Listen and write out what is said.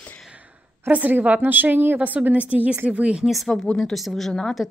Разрыва отношений, в особенности, если вы не свободны, то есть вы женаты.